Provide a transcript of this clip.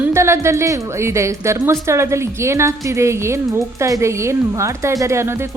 ಗೊಂದಲದಲ್ಲೇ ಇದೆ. ಧರ್ಮಸ್ಥಳದಲ್ಲಿ ಏನಾಗ್ತಿದೆ, ಏನು ಹೋಗ್ತಾ ಇದೆ, ಏನು ಮಾಡ್ತಾ ಇದ್ದಾರೆ ಅನ್ನೋದೇ.